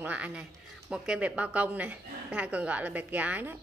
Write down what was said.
Lại này, một cây bệt bao công này, hay còn gọi là bệt gái đấy.